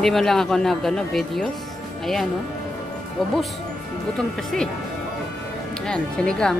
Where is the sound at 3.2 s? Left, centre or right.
Centre.